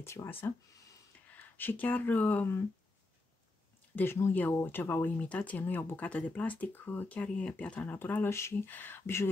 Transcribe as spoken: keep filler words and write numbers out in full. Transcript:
Prețioasă. Și chiar, deci nu e o, ceva, o imitație, nu e o bucată de plastic, chiar e piatra naturală și.